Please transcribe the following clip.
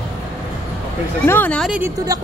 No, na dito.